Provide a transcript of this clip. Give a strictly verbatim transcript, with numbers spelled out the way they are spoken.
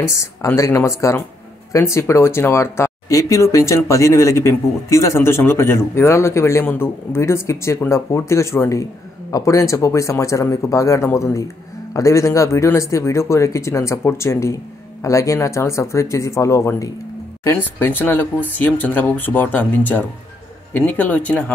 Friends అందరికీ నమస్కారం. Friends, ఇప్పుడు వచ్చిన వార్త, ఏపీలో పెన్షన్ పదిహేను వేలకి పెంపు, తీవ్ర సంతోషంలో ప్రజలు. వివరాల్లోకి వెళ్లే ముందు వీడియో స్కిప్ చేయకుండా పూర్తిగా చూడండి. అప్పుడే నేను చెప్పబోయే సమాచారం మీకు బాగా అర్థమవుతుంది. అదేవిధంగా వీడియో నచ్చితే వీడియోకు లైక్ ఇచ్చి నన్ను సపోర్ట్ చేయండి. అలాగే నా ఛానల్ సబ్స్క్రైబ్ చేసి ఫాలో అవ్వండి. ఫ్రెండ్స్, పెన్షనర్లకు సీఎం చంద్రబాబు శుభవార్త అందించారు. ఎన్నికల్లో ఇచ్చిన